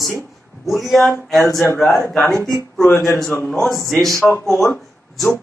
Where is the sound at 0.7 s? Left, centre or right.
Centre.